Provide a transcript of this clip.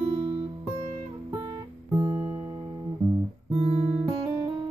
(no speech)